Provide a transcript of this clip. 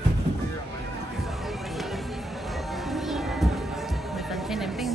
Me están tienen.